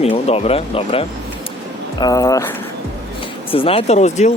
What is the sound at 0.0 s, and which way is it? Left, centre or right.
Speech, left.